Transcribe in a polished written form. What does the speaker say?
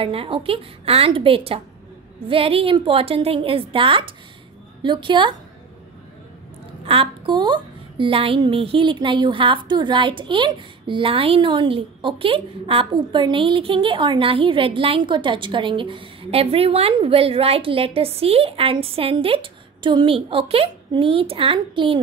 करना है। Okay, and beta very important thing is that, look here, आपको line में ही लिखना है, you have to write in line only. Okay, आप ऊपर नहीं लिखेंगे और ना ही रेड लाइन को टच करेंगे। Everyone will write letter C and send it to me. Okay, neat and clean.